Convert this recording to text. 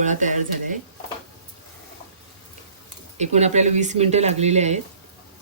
गोळा तयार झाला आहे. एकूण आपल्याला 20 मिनिटं लागलेले आहेत.